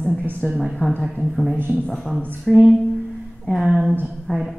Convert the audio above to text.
Interested, my contact information is up on the screen. And I'd